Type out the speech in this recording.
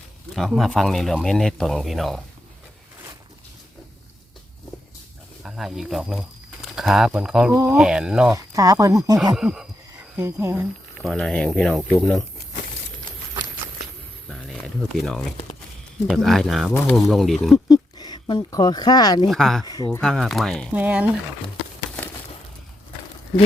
เอามาฟังนี่เริ่มเห็นเห็ดเปิงพี่น้อง อะไรอีกดอกหนึงขาเพิ่นเขาแหนเนาะ ขาเพิ่นแหน คือแหน ก็น่าแหงพี่น้องจุ่มหนึงหนาแหล่เด้อพี่น้องนี่อยากอายหนาว่าห่มลงดิน มันขอค่านี่ ขาโอ้ข้างหักใหม่ แมน ดอกหนึ่ง